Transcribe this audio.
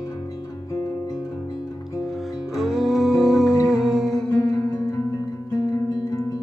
Ooh.